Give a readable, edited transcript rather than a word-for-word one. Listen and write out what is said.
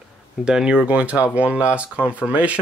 Then you're going to have one last confirmation.